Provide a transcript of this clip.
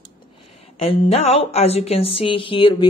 And now, as you can see here, we